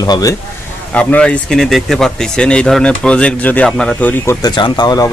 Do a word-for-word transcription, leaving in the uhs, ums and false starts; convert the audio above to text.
হবে। আপনারা স্ক্রিনে দেখতে পাচ্ছেন, এই ধরনের প্রজেক্ট যদি আপনারা তৈরি করতে চান তাহলে।